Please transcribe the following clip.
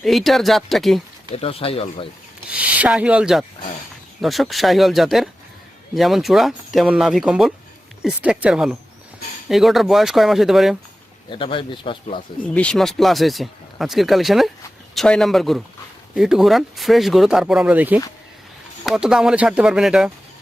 এইটার জাতটা কি? এটা শাহিওয়াল ভাই। শাহিওয়াল জাত। হ্যাঁ। দর্শক, শাহিওয়াল জাতের যেমন চূড়া তেমন নাভি কম্বল, স্ট্রাকচার ভালো। এই গরুটার বয়স কয় মাস হতে পারে? এটা ভাই 20 মাস প্লাস। 20 মাস প্লাস হয়েছে। আজকের কালেকশনের 6 নাম্বার গরু। একটু ঘোরান, ফ্রেশ গরু, তারপর আমরা দেখি কত দাম হলে ছাড়তে পারবেন এটা।